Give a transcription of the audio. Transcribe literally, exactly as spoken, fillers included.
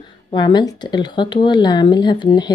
وعملت الخطوة اللي هعملها في الناحية.